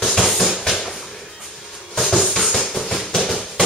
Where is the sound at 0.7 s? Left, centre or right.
Centre.